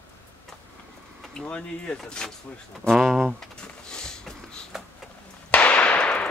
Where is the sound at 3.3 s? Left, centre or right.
Centre.